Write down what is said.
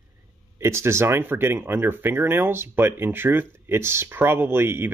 It's designed for getting under fingernails, but in truth, it's probably